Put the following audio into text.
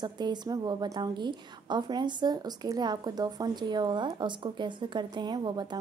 सकते हैं इसमें, वो बताऊंगी। और फ्रेंड्स उसके लिए आपको दो फ़ोन चाहिए होगा और उसको कैसे करते हैं वो बताऊंगी।